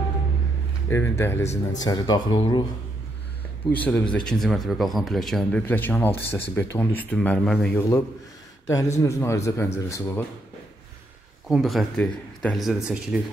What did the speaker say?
Evin dəhlizindən içəri daxil oluruq. Bu hissədə bizdə ikinci mərtəbə qalxan pilləkəndir. Pilləkənin alt hissəsi betondur, üstü mərmərlə yığılıb. Dəhlizin özünün ayrıca pəncərəsi var. Kombi xətti dəhlizə də çəkilib.